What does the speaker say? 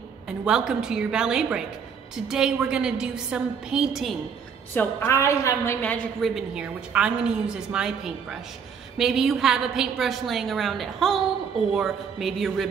And welcome to your ballet break. Today we're gonna do some painting. So I have my magic ribbon here, which I'm gonna use as my paintbrush. Maybe you have a paintbrush laying around at home, or maybe a ribbon.